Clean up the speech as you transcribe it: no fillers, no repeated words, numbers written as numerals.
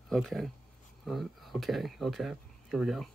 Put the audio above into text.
Okay. Okay. Here we go.